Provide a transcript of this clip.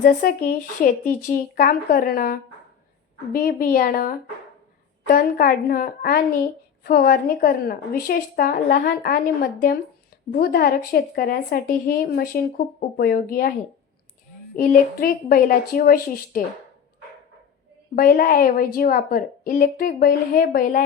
जसं की शेतीची काम करणं, बी बियाणं, तण काढणं आणि फवारणी करणं. विशेषतः लहान आणि मध्यम भूधारक शेतकऱ्यांसाठी ही मशीन खूप उपयोगी आहे. इलेक्ट्रिक बैलाची वैशिष्ट्ये. बैलाऐवजी वापर. इलेक्ट्रिक बैल हे बैला.